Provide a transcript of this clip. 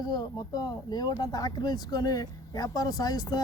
మొత్తం లేఅవుట్ అంతా ఆక్రమించుకొని వ్యాపారం సాగిస్తున్నారు.